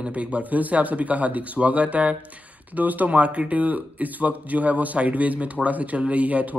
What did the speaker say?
पे एक बार फिर से आप सभी का हार्दिक स्वागत है। तो दोस्तों, मार्केट इस वक्त जो है वो साइडवेज में थोड़ा सा चल रही है।